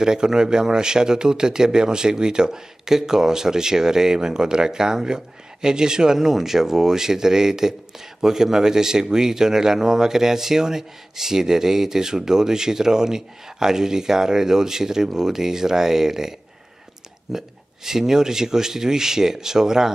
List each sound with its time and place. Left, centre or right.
0.0 s speech: centre